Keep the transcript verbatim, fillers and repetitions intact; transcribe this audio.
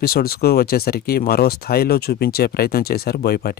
ఎపిసోడ్స్కు వచ్చేసరికి మరో స్థాయిలో చూపించే ప్రయత్నం చేశారు బోయపాటి.